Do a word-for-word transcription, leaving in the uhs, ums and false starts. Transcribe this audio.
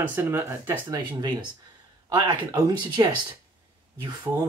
Cinema at Destination Venus. I, I can only suggest you form.